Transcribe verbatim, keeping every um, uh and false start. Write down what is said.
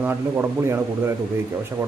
നാട്ടിൽ കുടംപുളിയാണ് കൂടുതലായിട്ട് ഉപയോഗിക്കുക. പക്ഷേ.